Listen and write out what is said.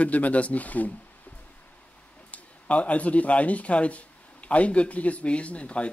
Könnte man das nicht tun. Also die Dreieinigkeit, ein göttliches Wesen in drei.